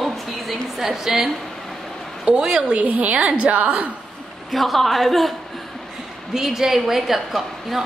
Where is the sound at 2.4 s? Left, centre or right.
Centre.